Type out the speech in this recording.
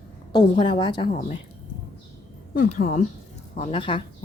ตูมเขานะว่าจะหอมไหม หอม หอมนะคะ